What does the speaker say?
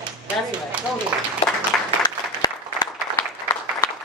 That's right. Go ahead.